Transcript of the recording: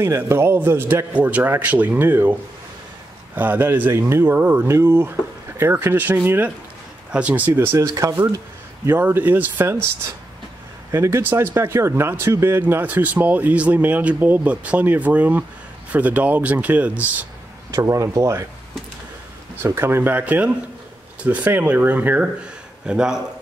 It, but all of those deck boards are actually new. That is a newer or new air conditioning unit. As you can see, this is covered. Yard is fenced, and a good sized backyard. Not too big, not too small, easily manageable, but plenty of room for the dogs and kids to run and play. So coming back in to the family room here, and that